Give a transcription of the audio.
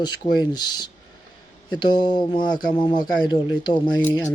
Coins. Ito mga kamang mga ka-idol, ito may ano.